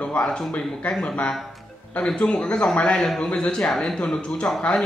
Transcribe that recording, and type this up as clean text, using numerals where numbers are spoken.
Đồ họa là trung bình một cách mượt mà. Đặc điểm chung của các dòng máy này là hướng về giới trẻ nên thường được chú trọng khá là nhiều.